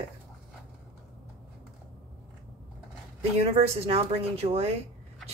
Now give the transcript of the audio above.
The universe is now bringing joy.